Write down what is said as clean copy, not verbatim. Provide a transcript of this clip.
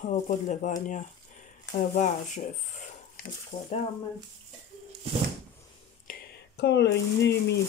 podlewania warzyw. Odkładamy. Kolejnymi